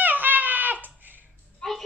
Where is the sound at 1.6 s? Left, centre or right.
Centre.